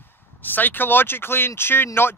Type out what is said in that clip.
Psychologically in tune, not